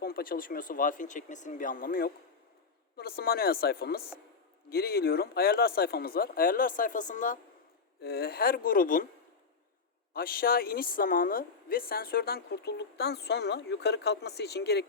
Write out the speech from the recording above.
Pompa çalışmıyorsa valfin çekmesinin bir anlamı yok. Burası manuel sayfamız. Geri geliyorum. Ayarlar sayfamız var. Ayarlar sayfasında her grubun aşağı iniş zamanı ve sensörden kurtulduktan sonra yukarı kalkması için gerekli.